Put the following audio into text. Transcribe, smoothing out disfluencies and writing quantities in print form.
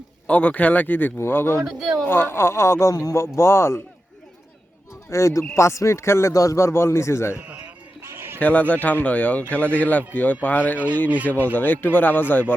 অগো খেলা কি দেখবো? অগো অগো বল এই 5 মিনিট খেললে 10 বার বল নিচে যায়, খেলা যায় ঠান্ডা হয়। অগো খেলা দেখে লাভ কি? ওই পাহাড়ে ওই নিচে বল যাবে, একটু পরে আবার যাবে বল।